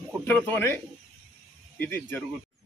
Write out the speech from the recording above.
కుట్రతోనే ఇది జరుగుతుంది.